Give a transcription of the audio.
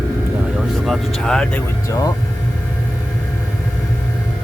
자, 연소가 아주 잘 되고 있죠.